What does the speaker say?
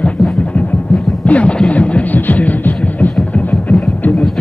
Die auf den letzten Stern. Du musst.